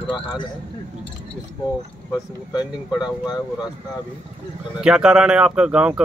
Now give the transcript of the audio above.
बुरा हाल है, इसको बस वो पेंडिंग पड़ा हुआ है वो रास्ता अभी। क्या कारण है आपका गांव का?